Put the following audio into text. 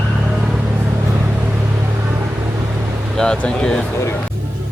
Yeah, thank you.